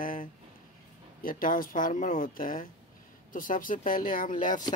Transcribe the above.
है या ट्रांसफार्मर होता है, तो सबसे पहले हम लेफ्ट।